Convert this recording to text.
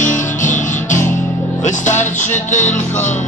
Wystarczy tylko.